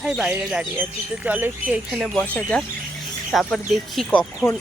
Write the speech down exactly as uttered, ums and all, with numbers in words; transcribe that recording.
বাইরে দাঁড়িয়ে আছি। তো চলো একটু এখানে বসা যাক, তারপর দেখি কখন।